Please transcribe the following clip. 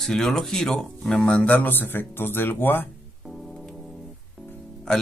Si yo lo giro, me manda los efectos del wah. Al